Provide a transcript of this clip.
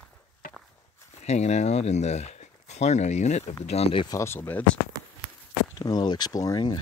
Hanging out in the Clarno unit of the John Day fossil beds. Doing a little exploring.